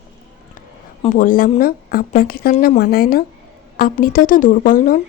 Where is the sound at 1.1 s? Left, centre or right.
Left.